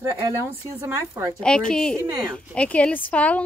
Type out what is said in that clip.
Ela é um cinza mais forte, é cor de cimento. É que eles falam.